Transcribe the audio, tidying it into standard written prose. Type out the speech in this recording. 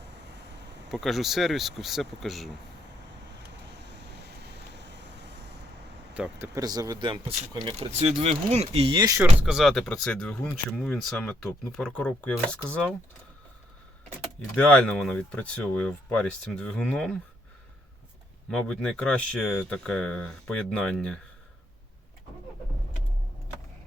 Покажу сервіску, все покажу. Так, тепер заведемо, послухаємо, як працює двигун. І є що розказати про цей двигун, чому він саме топ. Ну, про коробку я вже сказав. Ідеально вона відпрацьовує в парі з цим двигуном. Мабуть, найкраще таке поєднання.